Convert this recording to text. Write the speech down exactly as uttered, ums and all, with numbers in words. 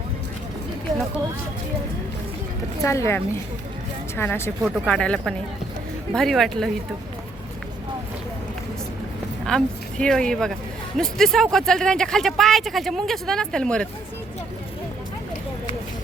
नको. तर चाललोय आम्ही. छान असे फोटो काढायला पण आहे. भारी वाटलं इथं. आम हे हे बघा, नुसती सावकाश चालते. त्यांच्या खालच्या पायाच्या खालच्या मुंग्या सुद्धा नसतील मरत.